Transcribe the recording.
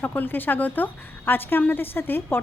সকলকে স্বাগত। আজকে আপনাদের সাথে।